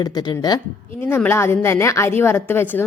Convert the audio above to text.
എടുത്തിട്ടുണ്ട്. ഇനി നമ്മൾ ആദ്യം തന്നെ അരി വറുത്ത് വെച്ചതും